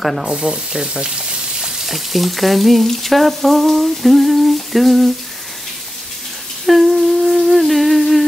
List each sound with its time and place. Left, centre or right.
0.0 s frying: centre
0.3 s frying: centre
1.9 s frying: centre
6.6 s humming: centre